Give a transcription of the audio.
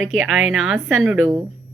ఆయన ఆసన్నుడు.